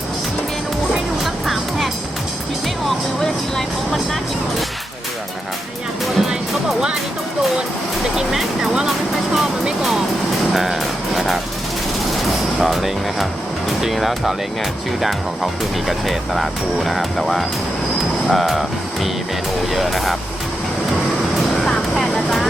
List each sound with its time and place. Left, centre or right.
0.9 s music: centre
3.2 s vehicle: centre
6.1 s music: centre
8.1 s music: centre
8.9 s vehicle: centre
10.5 s music: centre
12.5 s music: centre
13.8 s speech: centre
19.6 s speech: centre
22.1 s vehicle: centre